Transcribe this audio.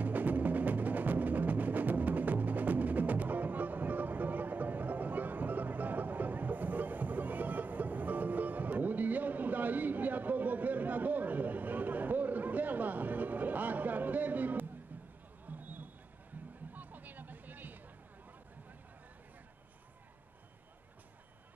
União da Ilha do Governador, Portela, Acadêmico. Alguém da bateria?